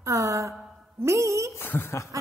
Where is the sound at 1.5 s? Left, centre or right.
Left.